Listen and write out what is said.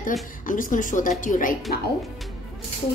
I'm just going to show that to you right now. So